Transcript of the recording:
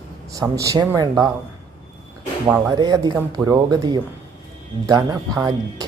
സംശയം വേണ്ട, വളരെയധികം പുരോഗതിയും ധനഭാഗ്യ.